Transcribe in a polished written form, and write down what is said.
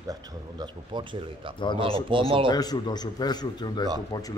Eto, onda smo počeli tako, malo pomalo. Došao Pešut i onda je tu počelo.